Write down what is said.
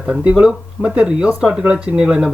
ತಂತಿಗಳು ಮತ್ತು ರಿಯೋಸ್ಟಾಟ್ಗಳ ಚಿಹ್ನೆಗಳನ್ನು.